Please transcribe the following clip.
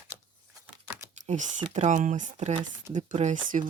І всі травми, стрес, депресію.